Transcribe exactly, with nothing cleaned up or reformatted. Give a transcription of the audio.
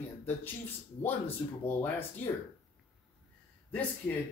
The Chiefs won the Super Bowl last year. This kid.